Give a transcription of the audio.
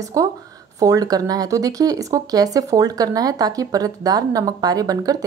इसको फोल्ड करना है। तो देखिए इसको कैसे फोल्ड करना है ताकि परतदार नमक पारे बनकर।